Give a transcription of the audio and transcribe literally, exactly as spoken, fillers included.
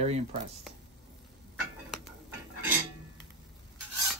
Very impressed.